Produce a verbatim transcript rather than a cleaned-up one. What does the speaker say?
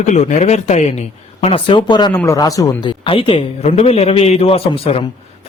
కోరికలు నెరవేరుతాయని మన శివపురాణంలో రాసి ఉంది. అయితే రెండు వేల ఇరవై ఐదవ సంవత్సరం.